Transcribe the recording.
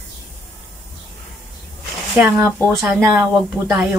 Kaya nga po, sana wag po tayo.